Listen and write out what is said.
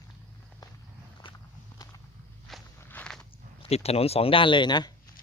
ติดถนนสองด้านเลยนะ